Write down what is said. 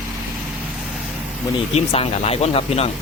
มื้อนี้ทีมสร้างกับหลายคนครับพี่น้อง